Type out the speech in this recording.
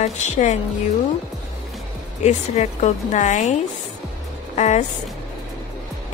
Shen Yu is recognized as